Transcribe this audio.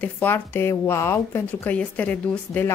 Foarte wow pentru că este redus de la